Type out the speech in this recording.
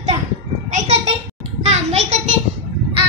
വൈക്കത്തെ.